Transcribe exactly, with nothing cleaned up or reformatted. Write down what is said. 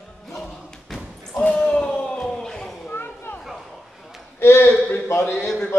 Everybody, everybody.